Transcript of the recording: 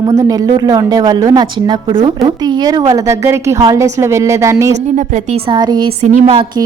ముందు నెల్లూరులో ఉండేవాళ్ళు నా చిన్నప్పుడు. ప్రతి ఇయర్ వాళ్ళ దగ్గరికి హాలిడేస్ లో వెళ్ళేదాన్ని. వెళ్ళిన ప్రతిసారి సినిమాకి,